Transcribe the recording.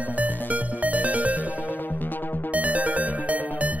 (no speech)